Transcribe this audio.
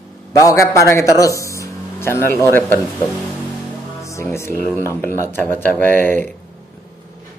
Oke, padangi terus channel Uripen Vlog sing selalu nampilna cewek-cewek.